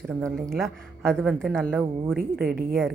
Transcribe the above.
இருந்தோம் இல்லைங்களா, அது வந்து நல்லா ஊறி ரெடியாக.